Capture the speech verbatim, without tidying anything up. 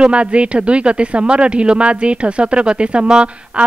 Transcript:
जेठ दुई गतेसम्म र ढिलोमा जेठ सत्र गतेसम्म।